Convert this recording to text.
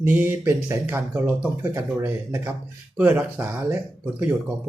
นี้เป็นแสนคัญก็เราต้องช่วยกันดูแลนะครับ เพื่อรักษาและผลประโยชน์ของ